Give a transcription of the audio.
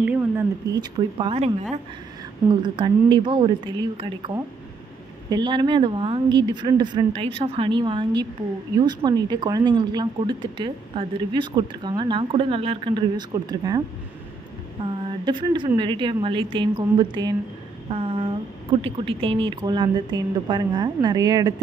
நீங்களே வந்து அந்த பேஜ் போய் பாருங்கள், உங்களுக்கு கண்டிப்பாக ஒரு தெளிவு கிடைக்கும். எல்லாருமே அதை வாங்கி different different types of honey வாங்கி யூஸ் பண்ணிவிட்டு குழந்தைங்களுக்குலாம் கொடுத்துட்டு அது ரிவ்யூஸ் கொடுத்துருக்காங்க. நான் கூட நல்லா இருக்குன்னு ரிவ்யூஸ் கொடுத்துருக்கேன். Different different variety of மலை தேன், கொம்பு தேன், குட்டி குட்டி தேனி இருக்கும்ல அந்த தேன். இந்த பாருங்கள், நிறைய இடத்துல.